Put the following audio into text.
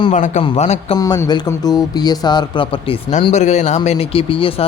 வணக்கம் வணக்கம் and welcome to PSR properties. நண்பர்களே, நாம் இன்னைக்கு பிஎஸ்ஆர்.